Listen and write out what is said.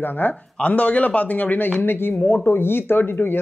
அந்த வகையில் பார்த்தீங்க அப்படின்னா இன்னைக்கு மோட்டோ E32.